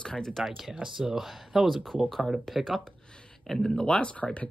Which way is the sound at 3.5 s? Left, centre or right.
Centre.